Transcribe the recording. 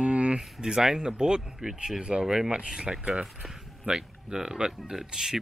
Design the boat, which is very much like the cheap.